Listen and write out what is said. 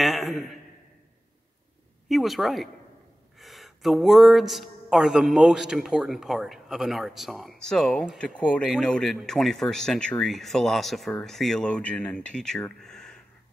And he was right. The words are the most important part of an art song. So, to quote a noted 21st century philosopher, theologian, and teacher,